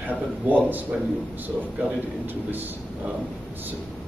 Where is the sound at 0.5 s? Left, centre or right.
Right.